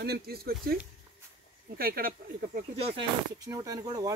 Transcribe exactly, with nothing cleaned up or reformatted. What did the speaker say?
మందిని తీసుకొచ్చి ఇంకా ఇక్కడ ఇక్కడ ప్రకృతి వ్యవసాయంలో శిక్షణ ఇవ్వడానికి కూడా.